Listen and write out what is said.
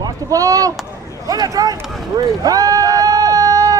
Watch the ball. Three. Hey!